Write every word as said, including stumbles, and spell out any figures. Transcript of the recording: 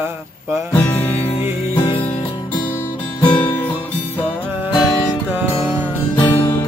ไป สุดสายตา